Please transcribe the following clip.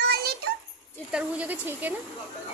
तरबूजे के छिलके ना।